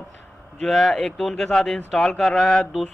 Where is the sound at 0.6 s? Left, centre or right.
Centre.